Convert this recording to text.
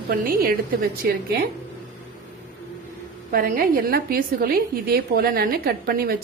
பண்ணி எடுத்து வச்சிருக்கேன். பாருங்க, எல்லா பீஸுகளையும் இதே போல நான் கட் பண்ணி.